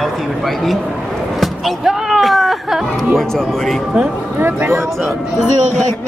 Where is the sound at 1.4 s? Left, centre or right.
Centre.